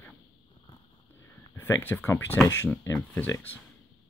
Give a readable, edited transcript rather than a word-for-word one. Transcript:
Effective Computation in Physics.